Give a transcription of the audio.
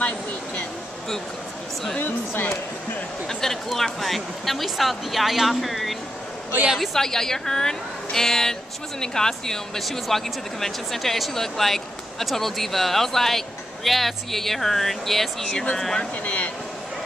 My weekend. Boob sweat. Boob sweat. I'm gonna glorify. And we saw the Yaya Hearn. Oh yeah, we saw Yaya Hearn, and she wasn't in costume, but she was walking to the convention center, and she looked like a total diva. I was like, yes, Yaya Hearn. Yes, Yaya She was Hearn. working it.